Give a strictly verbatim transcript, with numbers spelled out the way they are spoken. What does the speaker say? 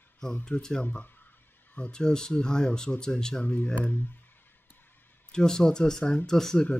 好，就这样吧。好，就是它有受正向力 N，就受这三这四个。